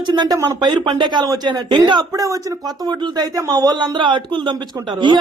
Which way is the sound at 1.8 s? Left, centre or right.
Right.